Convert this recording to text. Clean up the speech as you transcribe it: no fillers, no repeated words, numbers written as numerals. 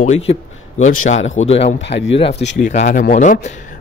موقعی که یار شهر خدای همون پدیده رفتش لیگ قهرمانان.